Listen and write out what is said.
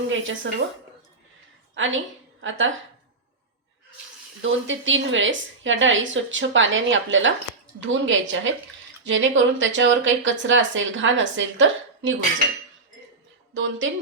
घ्यायच्या सर्व. आणि आता 2 ते 3 वेळेस ह्या डाळी स्वच्छ पाण्याने आपल्याला धुवून घ्यायच्या आहेत, जेणेकरून त्याच्यावर काही कचरा असेल, घाण असेल तर निघून जाईल. 2-3.